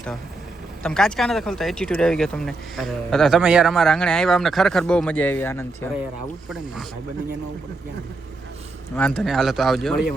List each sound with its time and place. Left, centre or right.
0.8 s speech: centre
9.0 s speech: centre